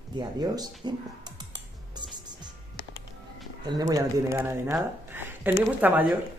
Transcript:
Di adiós, Nemo. El Nemo ya no tiene ganas de nada. El Nemo está mayor.